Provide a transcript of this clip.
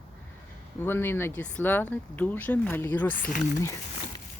Вони надіслали дуже малі рослини.